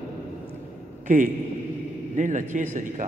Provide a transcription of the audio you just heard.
Che nella chiesa di